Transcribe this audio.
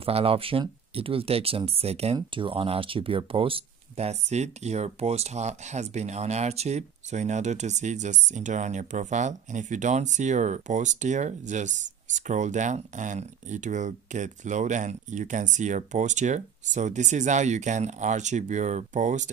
File option. It will take some second to unarchive your post. That's it, your post has been unarchived. So in order to see, just enter on your profile, and if you don't see your post here, just scroll down and it will get loaded and you can see your post here. So this is how you can archive your post.